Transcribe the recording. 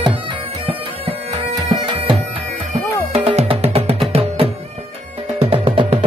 (no speech)